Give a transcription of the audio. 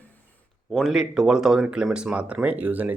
Only 12,000 kilometres మాత్రమే use అనేది.